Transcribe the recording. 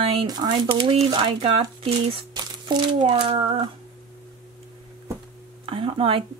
I believe I got these for, I don't know, I